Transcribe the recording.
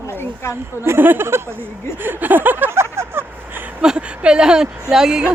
Mga engkanto ng paligid. Kailangan lagi kang